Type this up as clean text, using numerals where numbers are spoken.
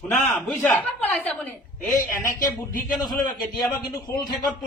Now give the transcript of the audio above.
শুনা, বুজিছা? ক'ত পলাইছে আপুনি? এই এনেকে বুদ্ধিকে নচলিবা, কেতিয়াবা কিন্তু খোল ঠেকত।